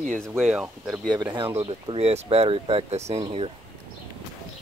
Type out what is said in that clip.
As well, that'll be able to handle the 3S battery pack that's in here.